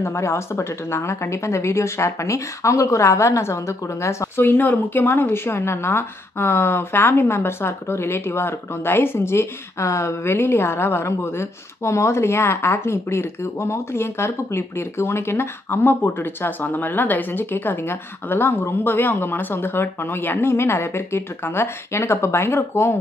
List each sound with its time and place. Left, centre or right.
0.0 s speech: left